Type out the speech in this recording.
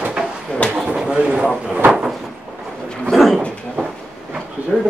Okay, 6:30 o'clock now. Is everybody